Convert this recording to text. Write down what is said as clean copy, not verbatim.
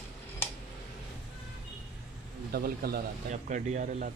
Double colour आता है आपका, DRL आता।